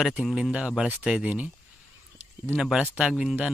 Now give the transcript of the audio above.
ತಿಂಗಳಿಂದ ಬಳಸ್ತಾ ಇದ್ದೀನಿ. ಇದನ್ನು ಬಳಸ್ದಾಗ್ಲಿಂದ.